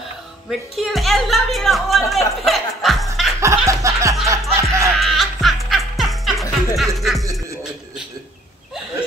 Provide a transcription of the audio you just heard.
Me kill Elder all the way.